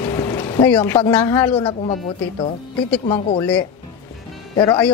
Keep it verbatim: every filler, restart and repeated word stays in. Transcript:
Ngayon, pag nahalo na po mabuti ito, titikman ko uli. Pero ayaw.